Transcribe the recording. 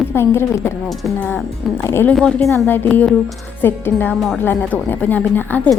എനിക്ക് ഭയങ്കര വലുതായിരുന്നു. പിന്നെ അതിലും കുറച്ചുകൂടി നല്ലതായിട്ട് ഈ ഒരു സെറ്റിന്റെ ആ മോഡൽ തന്നെ തോന്നി. അപ്പോൾ ഞാൻ പിന്നെ അത്.